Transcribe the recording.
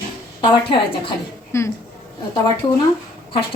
तवा ठेवायचा खाली. तवा ठेवून फास्ट.